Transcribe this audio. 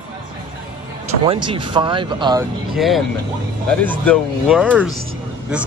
25 again. That is the worst. This